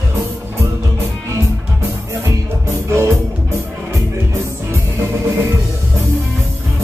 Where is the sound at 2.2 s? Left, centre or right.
Right.